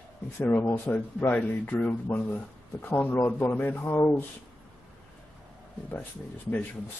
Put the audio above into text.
You can see I've also radially drilled one of the conrod bottom end holes. You basically just measure from the